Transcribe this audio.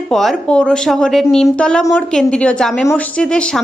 পর পৌর শহরের নিমতলা মোড় কেন্দ্রীয় জামে মসজিদের সামনে।